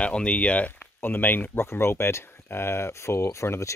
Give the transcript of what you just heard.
On the main rock and roll bed for another 2